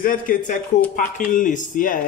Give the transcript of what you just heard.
ZKTeco packing list. Yeah,